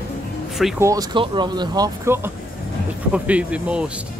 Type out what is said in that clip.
Three quarters cut rather than half cut is probably the most.